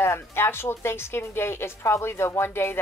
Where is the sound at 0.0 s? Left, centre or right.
Left.